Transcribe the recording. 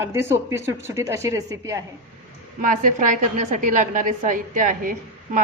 अगदी सोपी सुटसुटीत अशी रेसिपी आहे. मासे फ्राय करण्यासाठी लागणारे साहित्य आहे.